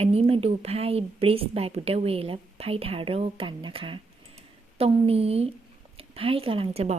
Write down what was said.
อันนี้มาดูไพ่ Bliss by Buddha Way และไพ่ทาโร่กันนะคะ ตรงนี้ ไพ่กำลังจะบอก